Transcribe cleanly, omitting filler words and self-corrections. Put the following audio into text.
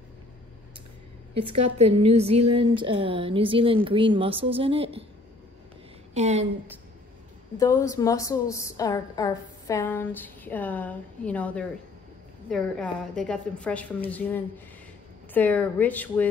It's got the New Zealand green mussels in it. And those mussels are found, you know, they got them fresh from New Zealand. They're rich with